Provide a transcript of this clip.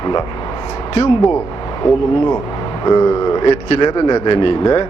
Tüm bu olumlu etkileri nedeniyle.